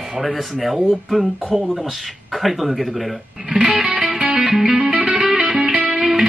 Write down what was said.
これですね、オープンコードでもしっかりと抜けてくれる。